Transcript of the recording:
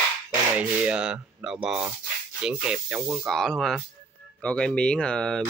Con này thì đầu bò chén kẹp chống cuốn cỏ luôn ha. Có cái miếng.